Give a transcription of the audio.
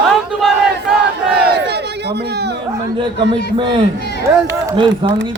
Commitment म्हणजे commitment. मी सांगितलं.